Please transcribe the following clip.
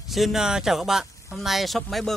Xin chào các bạn. Hôm nay shop máy bơm.